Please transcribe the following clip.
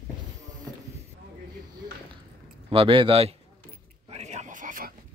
Vabbè, dai. Arriviamo, Fafa.